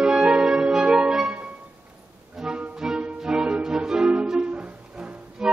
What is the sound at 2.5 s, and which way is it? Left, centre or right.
Music, centre.